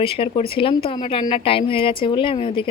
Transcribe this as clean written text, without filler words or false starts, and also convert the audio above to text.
পরিষ্কার করছিলাম। তো আমার রান্নার টাইম হয়ে গেছে বলে আমি ওদিকে।